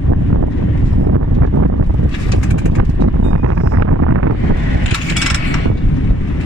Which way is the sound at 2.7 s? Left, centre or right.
Right.